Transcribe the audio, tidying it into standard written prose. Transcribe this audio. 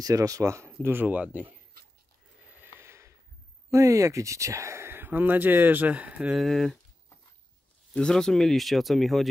Rosła dużo ładniej. No i jak widzicie, mam nadzieję, że zrozumieliście, o co mi chodzi.